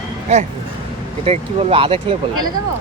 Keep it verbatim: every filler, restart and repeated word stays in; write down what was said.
হ্যাঁ, এটা কি বলবে, আধা খেলে বলবে। ফেলে দেবো।